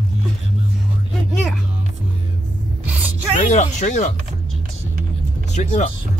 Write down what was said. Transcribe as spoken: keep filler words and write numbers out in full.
Straighten it up, straighten it up. Straighten it up.